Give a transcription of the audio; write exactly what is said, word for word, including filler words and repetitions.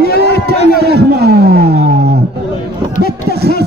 Ertaga rahmat. Bitta.